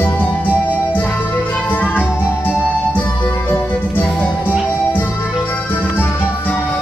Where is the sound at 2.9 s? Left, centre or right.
Left.